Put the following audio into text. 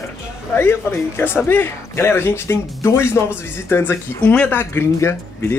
Aí eu falei, quer saber? Galera, a gente tem dois novos visitantes aqui. Um é da gringa, beleza?